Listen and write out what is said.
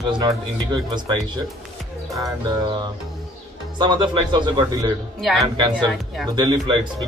It was not Indigo, it was SpiceJet. And some other flights also got delayed and cancelled. The Delhi flights.